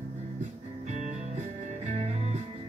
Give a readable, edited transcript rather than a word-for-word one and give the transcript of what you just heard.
(no speech)